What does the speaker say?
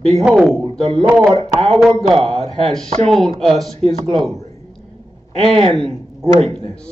Behold, the Lord our God has shown us his glory and greatness.